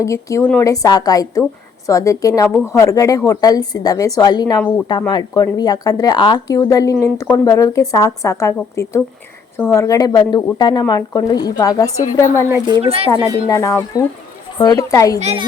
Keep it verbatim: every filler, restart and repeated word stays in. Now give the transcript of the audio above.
Q ನೋಡೇ ಸಾಕಾಯಿತು. So ಅದಕ್ಕೆ ನಾವು ಹೊರಗಡೆ ಹೋಟೆಲ್ಸ್ ಇದ್ದಾವೆ, ಸೊ ಅಲ್ಲಿ ನಾವು ಊಟ ಮಾಡ್ಕೊಂಡ್ವಿ. ಯಾಕಂದರೆ ಆ ಕ್ಯೂದಲ್ಲಿ ನಿಂತ್ಕೊಂಡು ಬರೋದಕ್ಕೆ ಸಾಕು ಸಾಕಾಗಿ ಹೋಗ್ತಿತ್ತು. ಸೊ ಹೊರಗಡೆ ಬಂದು ಊಟನ ಮಾಡಿಕೊಂಡು ಇವಾಗ ಸುಬ್ರಹ್ಮಣ್ಯ ದೇವಸ್ಥಾನದಿಂದ ನಾವು ಹೊರಡ್ತಾ ಇದ್ದೀವಿ.